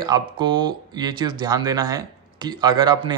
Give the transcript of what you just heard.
आपको ये चीज़ ध्यान देना है कि अगर आपने